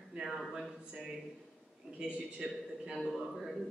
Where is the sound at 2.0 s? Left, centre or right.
Centre.